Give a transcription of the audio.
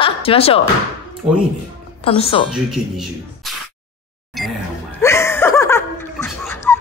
しましょう。お、いいね。楽しそう。 19、20。ねえ、お前。